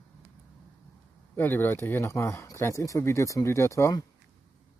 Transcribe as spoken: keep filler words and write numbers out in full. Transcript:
Ja, liebe Leute, hier nochmal ein kleines Infovideo zum Lydiaturm.